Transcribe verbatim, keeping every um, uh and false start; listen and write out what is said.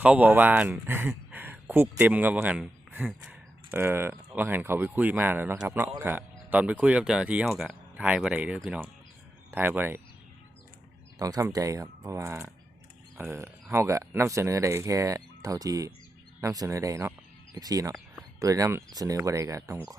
เขาบอกว่าอั่น คุกเต็มครับว่าหัน เออว่าหันเขาไปคุยมาแล้วเนาะครับเนาะก็ตอนไปคุยกับเจ้าหน้าที่เฮาก็ถ่ายบ่ได้เด้อพี่น้อง ถ่ายบ่ได้ ต้องทำใจครับ เพราะว่า เออเฮาก็นำเสนอได้แค่เท่าที่ นำเสนอได้เนาะ เอฟ ซี เนาะโดยนำเสนอบ่ได้ก็ต้องขอ